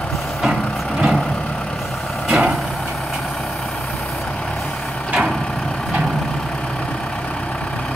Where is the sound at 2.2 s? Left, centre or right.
Right.